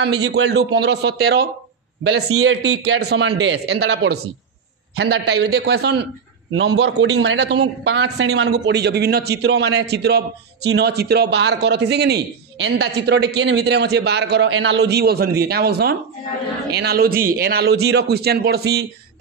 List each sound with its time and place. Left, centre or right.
0.3 s a man's voice: right
2.0 s a man's voice: right
2.8 s a man's voice: right